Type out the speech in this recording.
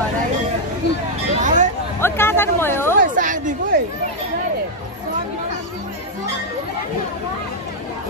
ओ कहाँ जानुभयो?